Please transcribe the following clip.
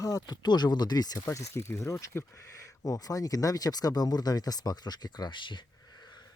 Багато. Теж воно, дивіться, бачите, скільки огірочків. О, файненькі. Навіть я б сказав, амур навіть на смак трошки кращий.